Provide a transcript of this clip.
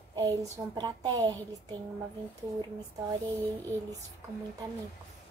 Eles vão pra terra, eles têm uma aventura, uma história e eles ficam muito amigos.